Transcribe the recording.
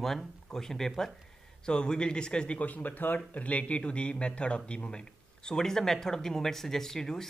Question paper. So we will discuss the question number third related to the method of the moment. So what is the method of the moment suggested to?